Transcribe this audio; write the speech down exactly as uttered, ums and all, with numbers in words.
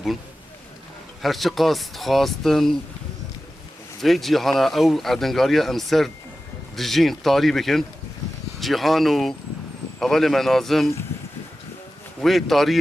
Bûn. Her çi qas xwastin vê cîhana ew erdingariya em ser dijîn tarî bikin, cîhan û hevalê me Nazim wê tarî.